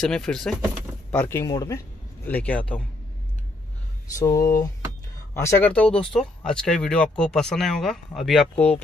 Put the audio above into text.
इसे मैं फिर से पार्किंग मोड में लेके आता हूँ। आशा करता हूँ दोस्तों आज का ये वीडियो आपको पसंद आया होगा। अभी आपको।